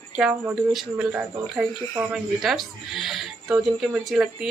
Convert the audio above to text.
क्या मोटिवेशन मिल रहा है। तो thank you for my haters. तो जिनके मिर्ची लगती है।